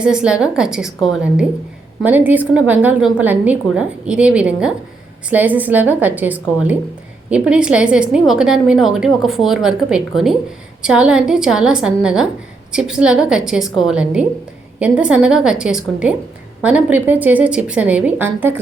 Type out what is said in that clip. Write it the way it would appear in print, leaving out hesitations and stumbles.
Slices లాగా cut చేసుకోవాలండి. మనం తీసుకున్న బంగాళదుంపలు అన్నీ కూడా ఇదే విధంగా స్లైసెస్ లాగా కట్ చేసుకోవాలి. ఇప్పుడు ఈ స్లైసెస్ని ఒకదాని మీద ఒకటి ఒక 4 వరకు పెట్టుకొని చాలా అంటే చాలా సన్నగా చిప్స్ లాగా కట్ చేసుకోవాలండి. ఎంత సన్నగా కట్ చేసుకుంటే మనం ప్రిపేర్ చేసే చిప్స్ అనేవి అంత